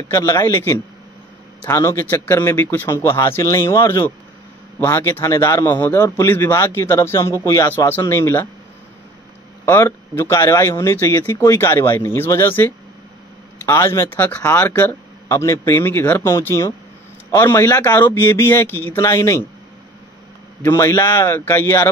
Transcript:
चक्कर लगाई, लेकिन थानों के चक्कर में भी कुछ हमको हासिल नहीं हुआ और जो वहाँ के थानेदार महोदय और पुलिस विभाग की तरफ से हमको कोई आश्वासन नहीं मिला और जो कार्रवाई होनी चाहिए थी कोई कार्रवाई नहीं। इस वजह से आज मैं थक हार कर अपने प्रेमी के घर पहुंची हूँ। और महिला का आरोप ये भी है कि इतना ही नहीं, जो महिला का ये आरोप।